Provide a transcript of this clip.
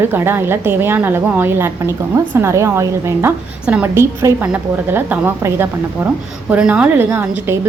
கடாயில் தேவையான அளவு ஆயில் ஆட் பண்ணிக்கோங்க. ஸோ நிறைய ஆயில் வேண்டாம். ஸோ நம்ம டீப் ஃப்ரை பண்ண போகிறதில்ல, தவா ஃப்ரை தான் பண்ண போகிறோம். ஒரு 4லேருந்து 5 டேபிள்